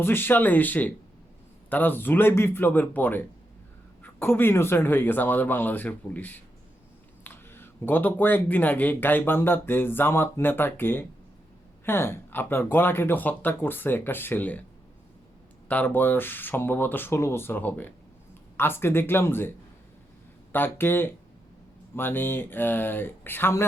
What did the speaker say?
25 সালে এসে তারা জুলাই বিপ্লবের পরে খুবই ইনোসেন্ট হয়ে গেছে আমাদের বাংলাদেশের পুলিশ। গত কয়েকদিন আগে গাইবান্ধাতে জামাত নেতাকে, হ্যাঁ, আপনার গলা কেটে হত্যা করছে একটা ছেলে, তার বয়স সম্ভবত 16 বছর হবে। আজকে দেখলাম যে তাকে মানে সামনে।